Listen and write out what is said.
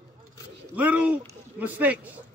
Little mistakes.